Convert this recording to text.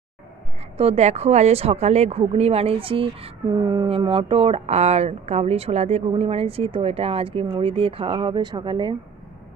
তো দেখো আজ সকালে ঘুগনি বানিয়েছি, মটর আর কাবলি ছোলা দিয়ে ঘুগনি বানিয়েছি। তো এটা আজকে মুড়ি দিয়ে খাওয়া হবে সকালে।